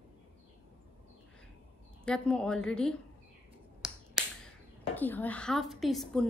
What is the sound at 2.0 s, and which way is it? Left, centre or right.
Speech, centre.